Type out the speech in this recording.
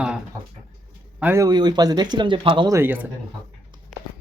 আমি তো ওই পাশে দেখছিলাম যে ফাঁকা মতো হয়ে গেছে। দেখেন ফাঁকটা।